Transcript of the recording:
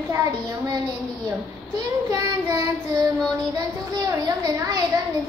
Cadmium and indium, tin cans, antimony, then tellurium, then iodine, then.